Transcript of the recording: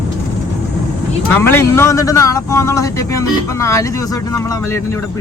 നമ്മൾ ഇന്ന് വന്നിട്ട് നാളെ പോകാന്നുള്ള സെറ്റപ്പ് വന്നിട്ട് ഇപ്പൊ 4 ദിവസമായിട്ട് നമ്മൾ അമലേട്ടൻ ഇവിടെ.